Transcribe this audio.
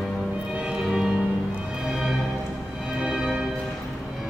(no speech)